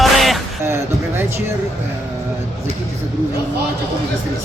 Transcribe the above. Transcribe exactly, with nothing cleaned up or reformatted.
Е, Добрий вечір. Е, Закінчився другий матч, якому зустрівся.